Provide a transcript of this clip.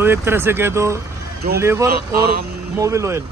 तो एक तरह से कह दो जो लीवर और मोबिल ऑयल।